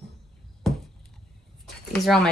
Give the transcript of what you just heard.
These are all my